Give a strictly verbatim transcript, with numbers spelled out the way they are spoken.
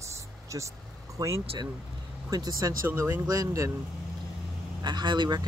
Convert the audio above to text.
It's just quaint and quintessential New England, and I highly recommend.